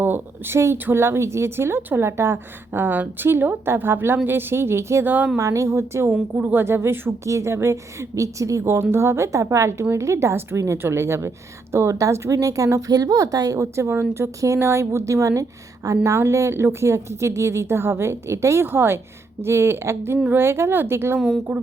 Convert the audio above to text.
সেই ছোলা ভিজিয়েছিল, ছোলাটা ছিল, তা ভাবলাম যে সেই রেখে দেওয়া মানে হচ্ছে অঙ্কুর গজাবে, শুকিয়ে যাবে, বিচ্ছিরি গন্ধ হবে, তারপর আলটিমেটলি ডাস্টবিনে চলে যাবে। তো ডাস্টবিনে কেন ফেলবো, তাই হচ্ছে বরঞ্চ খেয়ে নেওয়াই বুদ্ধিমানের, আর না হলে লক্ষ্মী কাকিকে দিয়ে দিতে হবে। এটাই হয় যে একদিন রয়ে গেল, দেখলাম অঙ্কুর।